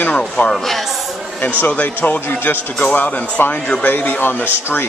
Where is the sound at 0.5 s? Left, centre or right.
Centre.